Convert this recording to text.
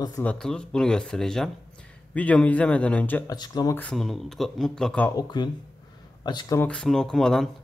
Nasıl atılır bunu göstereceğim. Videomu izlemeden önce açıklama kısmını mutlaka okuyun. Açıklama kısmını okumadan